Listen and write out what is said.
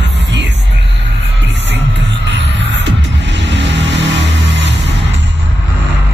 Fiesta presenta.